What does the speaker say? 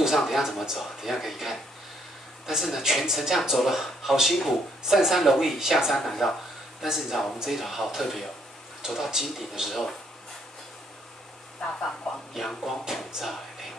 路上等一下怎么走？等一下可以看。但是呢，全程这样走的好辛苦，上山容易，下山难，知道？但是你知道，我们这一团好特别哦，走到金顶的时候，大放光，阳光普照，哎。